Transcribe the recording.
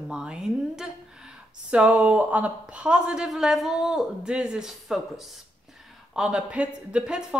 Mind. So on a positive level, this is focus. On the pitfall.